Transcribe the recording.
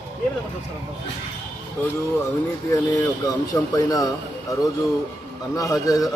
ఏ విధంగా చూస్తారు? రోజు అవినీతి అనే ఒక అంశం పైన ఆ రోజు అన్నా.